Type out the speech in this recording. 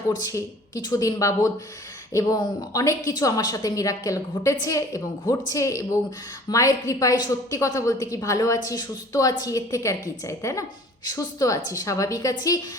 করছি কিছুদিন বাবদ, এবং অনেক কিছু আমার সাথে মিরাক্কেল ঘটেছে এবং ঘটছে, এবং মায়ের কৃপায় সত্যি কথা বলতে কি ভালো আছি, সুস্থ আছি, এর থেকে আর কি চাই, তাই না? সুস্থ আছি, স্বাভাবিক আছি।